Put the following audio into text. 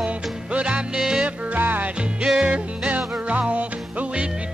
But I'm never right and you're never wrong. If you